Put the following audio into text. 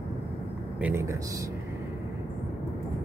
Ini guys.